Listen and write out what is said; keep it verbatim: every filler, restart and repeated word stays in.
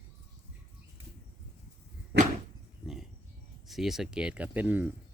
นี่ ศรีสะเกษก็เป็น